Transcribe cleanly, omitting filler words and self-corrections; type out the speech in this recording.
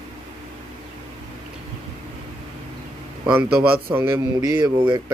পান্তা ভাত সঙ্গে মুড়ি এবং একটা।